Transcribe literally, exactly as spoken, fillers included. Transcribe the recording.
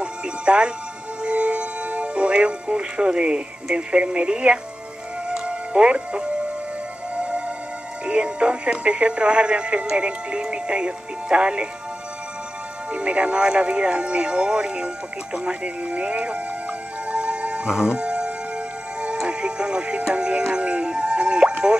Hospital, cogí un curso de, de enfermería corto y entonces empecé a trabajar de enfermera en clínicas y hospitales y me ganaba la vida mejor y un poquito más de dinero. Ajá. Así conocí también a mi, a mi esposo.